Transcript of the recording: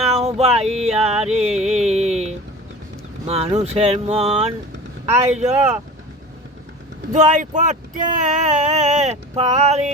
নাও বাইয়া রে, মানুষের মন আইজ জয় করতে পারি।